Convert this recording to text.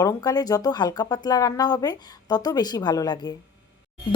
গরমকালে যত হালকা পাতলা রান্না হবে তত বেশি ভালো লাগে।